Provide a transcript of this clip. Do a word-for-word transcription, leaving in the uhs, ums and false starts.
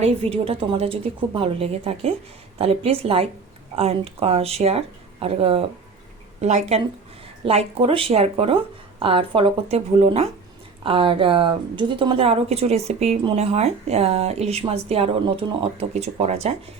এই ভিডিওটা তোমাদের যদি খুব ভালো লেগে থাকে তাহলে please like and share, R like and like করো, শেয়ার করো, আর ফলো করতে ভুলো না। আর যদি তোমাদের আরও কিছু রেসিপি মনে হয় ইলিশ মাছ দিয়ে আরও নতুন অর্থ কিছু করা যায়।